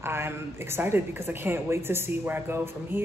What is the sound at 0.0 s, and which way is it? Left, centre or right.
Speech, right.